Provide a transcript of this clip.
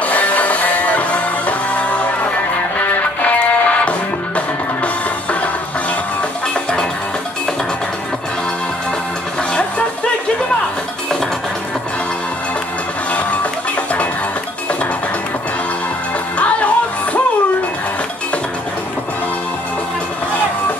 SMC Kidima. I Soul.